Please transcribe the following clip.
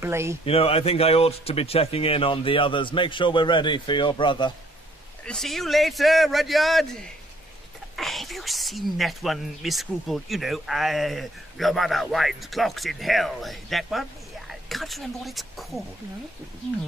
You know, I think I ought to be checking in on the others. Make sure we're ready for your brother. See you later, Rudyard. Have you seen that one, Miss Scruple? You know, Your mother winds clocks in hell. That one? I can't remember what it's called.